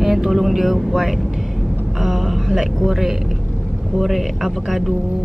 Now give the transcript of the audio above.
And tolong dia buat like korek korek avocado.